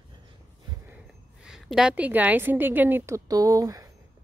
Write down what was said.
Dati guys, hindi ganito to.